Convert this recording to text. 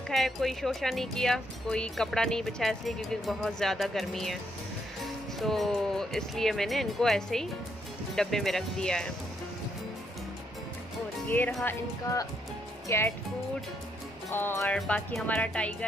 है, कोई शोशा नहीं किया, कोई कपड़ा नहीं बिछाया, इसलिए क्योंकि बहुत ज़्यादा गर्मी है, तो इसलिए मैंने इनको ऐसे ही डब्बे में रख दिया है। और ये रहा इनका कैट फूड और बाकी हमारा टाइगर।